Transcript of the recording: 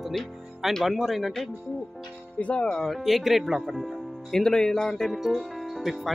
And one more ఏంటంటే మీకు is A grade black అనమాట. ఇందులో ఎలా అంటే మీకు.